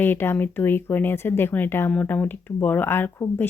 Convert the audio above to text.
এটা আমি তৈরি করে নিয়েছি। দেখুন এটা মোটামুটি একটু বড় আর খুব বেশি।